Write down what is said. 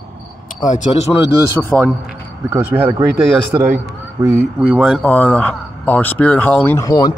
All right, so I just wanted to do this for fun because we had a great day yesterday. We went on our Spirit Halloween haunt.